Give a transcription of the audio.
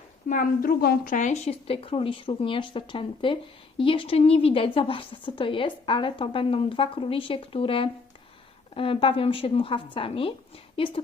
Mam drugą część, jest tutaj króliś również zaczęty. Jeszcze nie widać za bardzo, co to jest, ale to będą dwa królisie, które bawią się dmuchawcami. Jest to